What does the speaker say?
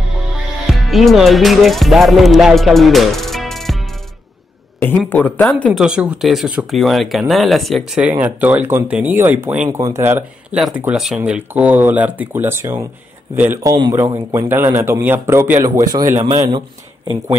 Y no olvides darle like al video. Es importante entonces ustedes se suscriban al canal, así acceden a todo el contenido. Ahí pueden encontrar la articulación del codo, la articulación del hombro, encuentran la anatomía propia de los huesos de la mano, encuentran